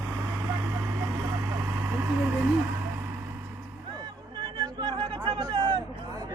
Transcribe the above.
উন্নয়নের জোয়ার হয়ে গেছে আমাদের।